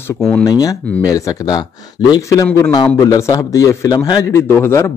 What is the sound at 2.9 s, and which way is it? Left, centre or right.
A man's voice, left.